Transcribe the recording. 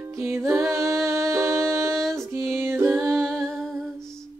Gilas, Gilas.